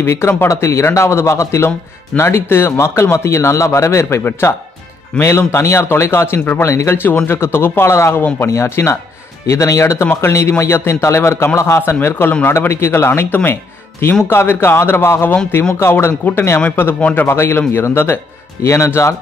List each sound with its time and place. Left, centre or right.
0.1 s speech: left
13.3 s speech: left
14.2 s speech: left
16.6 s speech: left